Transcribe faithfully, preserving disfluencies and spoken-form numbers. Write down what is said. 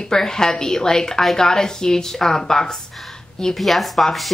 Super heavy. Like, I got a huge um, box, U P S box.